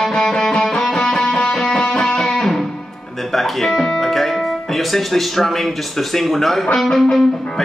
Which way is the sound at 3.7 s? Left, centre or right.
Centre.